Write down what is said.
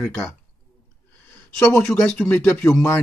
So I want you guys to make up your mind.